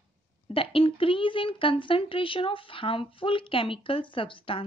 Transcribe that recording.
The increase in concentration of harmful chemical substances.